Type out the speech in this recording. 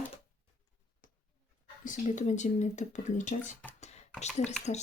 I sobie tu będziemy to podliczać. 400.